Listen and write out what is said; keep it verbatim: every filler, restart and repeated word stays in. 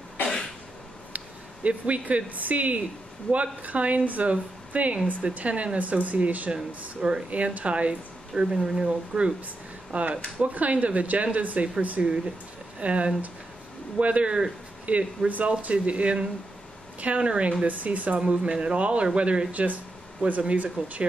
If we could see what kinds of things the tenant associations or anti-urban renewal groups, uh, what kind of agendas they pursued, and whether it resulted in countering the seesaw movement at all, or whether it just was a musical chair.